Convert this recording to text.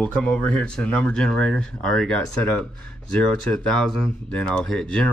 We'll come over here to the number generator. I already got set up 0 to 1,000. Then I'll hit generate.